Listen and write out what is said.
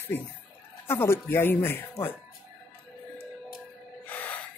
Have a look behind me. What?